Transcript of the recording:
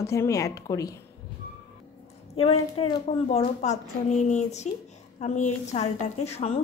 মধ্যে আমি অ্যাড করি। এবার একটা এরকম বড় পাত্র নিয়ে নিয়েছি। আমি এই চালটাকে সমস্ত